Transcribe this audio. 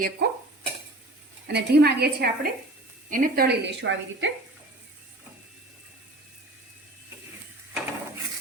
એકો અને ધીમા ગેસે આપણે એને તળી લઈશું આવી રીતે.